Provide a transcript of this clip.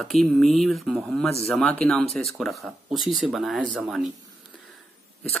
हकीम मीर मोहम्मद जमा के नाम से इसको रखा, उसी से बना है जमानी। इस।